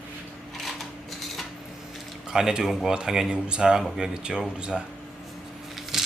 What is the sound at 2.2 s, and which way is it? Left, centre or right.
Speech, centre.